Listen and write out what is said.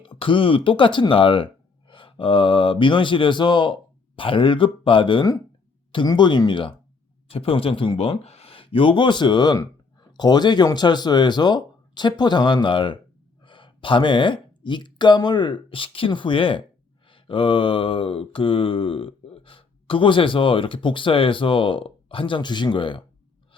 그 똑같은 날 민원실에서 발급받은 등본입니다. 체포영장 등본. 요것은 거제경찰서에서 체포당한 날 밤에 입감을 시킨 후에 그곳에서 이렇게 복사해서 한 장 주신 거예요.